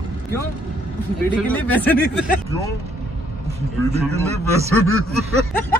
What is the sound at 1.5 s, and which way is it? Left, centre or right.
Speech, centre.